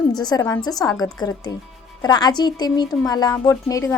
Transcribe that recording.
तुमचं सर्वांचं स्वागत करते. तर आज इथे मी तुम्हाला बोटनेक.